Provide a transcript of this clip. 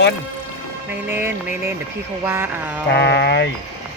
น ไม่เล่นไม่เล่นเดี๋ยวพี่เขาว่าเอา ใช่